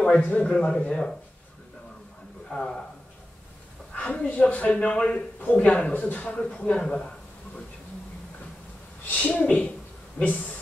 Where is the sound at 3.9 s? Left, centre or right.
Left.